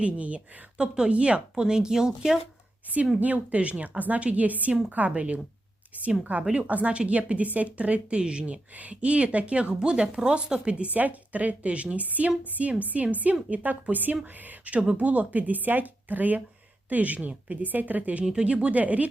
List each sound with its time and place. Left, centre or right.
0.0 s speech: right
3.2 s a woman's voice: right
6.5 s a woman's voice: right